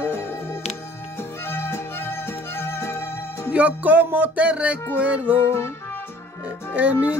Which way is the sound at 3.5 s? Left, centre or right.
Right.